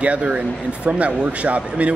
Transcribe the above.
Together, and from that workshop, I mean, it